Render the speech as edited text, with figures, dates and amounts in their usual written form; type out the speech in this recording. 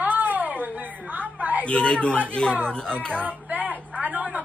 Yeah, they doing, yeah, bro. Okay. I know I'm a